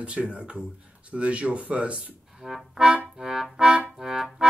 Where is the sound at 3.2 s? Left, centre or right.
Centre.